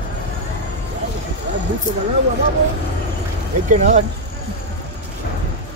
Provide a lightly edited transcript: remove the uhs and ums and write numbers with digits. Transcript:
Mucho para el agua, vamos. Hay que nadar.